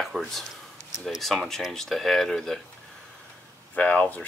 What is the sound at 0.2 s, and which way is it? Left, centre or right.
Speech, centre.